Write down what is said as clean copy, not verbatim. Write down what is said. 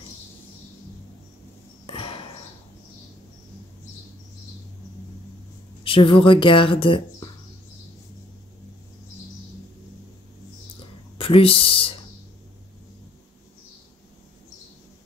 Je vous regarde plus.